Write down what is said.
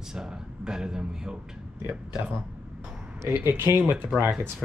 It's better than we hoped. Yep, definitely. It came with the brackets for